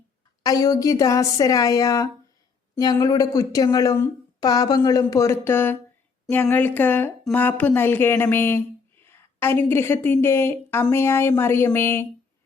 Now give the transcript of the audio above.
അയോഗ്യദാസരായ ഞങ്ങളുടെ കുറ്റങ്ങളും പാപങ്ങളും പുറത്ത് ഞങ്ങൾക്ക് മാപ്പ് നൽകണമേ. അനുഗ്രഹത്തിന്റെ അമ്മയായ മറിയമേ.